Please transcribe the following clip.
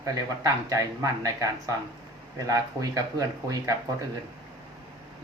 ก็เรียกว่าตั้งใจมั่นในการฟัง เวลาคุยกับเพื่อนคุยกับคนอื่น